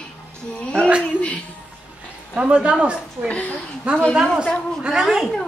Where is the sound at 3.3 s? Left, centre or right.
Left.